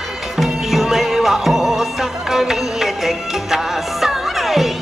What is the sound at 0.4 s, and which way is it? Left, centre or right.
Music, centre.